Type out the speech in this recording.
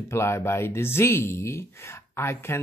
Multiply by the z, I can